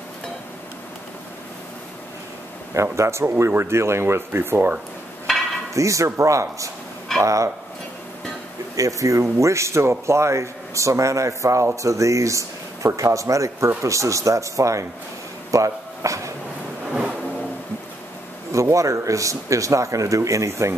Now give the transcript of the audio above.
Now, that's what we were dealing with before. These are bronze. If you wish to apply some antifoul to these for cosmetic purposes, that's fine. But the water is not going to do anything.